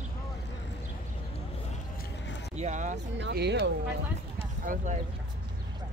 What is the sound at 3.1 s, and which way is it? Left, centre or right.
Speech, right.